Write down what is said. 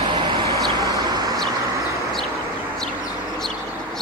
(no speech)